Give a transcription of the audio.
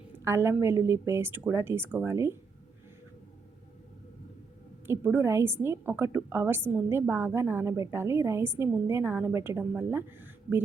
అల్లం వెల్లుల్లి పేస్ట్ కూడా తీసుకోవాలి. ఇప్పుడు రైస్ని ఒక 2 అవర్స్ ముందే బాగా నానబెట్టాలి. రైస్ని ముందే నానబెట్టడం వల్ల.